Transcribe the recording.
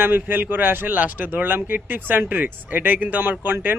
আমি ফেল করে আসে লাস্টে ধরলাম কি tips and tricks, এটাই কিন্তু আমার কন্টেন্ট।